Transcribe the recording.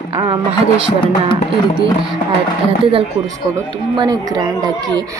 ಮಹದೇಶ್ವರನ ಈ ರೀತಿ ರಥದಲ್ಲಿ ಕೂರಿಸ್ಕೊಂಡು ತುಂಬಾ ಗ್ರ್ಯಾಂಡಾಗಿ.